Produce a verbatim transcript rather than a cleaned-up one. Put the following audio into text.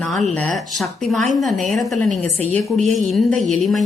நாள்ல சக்தி வாய்ந்த நேரத்துல நீங்க செய்யக்கூடிய இந்த எளிமை.